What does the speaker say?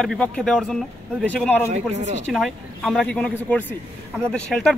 বিপক্ষে দেওয়ার জন্য, যাতে দেশে কোনো অরাজনৈতিক পরিস্থিতি সৃষ্টি না হয়। আমরা কি কোনো কিছু করছি? আমরা তাদের শেল্টার।